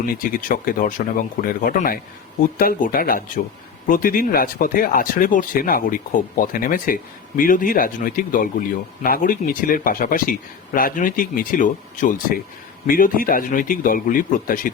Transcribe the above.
চিকিৎসককে ধর্ষণ এবং খুনের ঘটনায় উত্তাল গোটা রাজ্য। প্রতিদিন রাজপথে আছড়ে পড়ছে নাগরিক ক্ষোভ। পথে নেমেছে বিরোধী রাজনৈতিক দলগুলিও। নাগরিক মিছিলের পাশাপাশি রাজনৈতিক মিছিলও চলছে। বিরোধী রাজনৈতিক দলগুলি প্রত্যাশিত।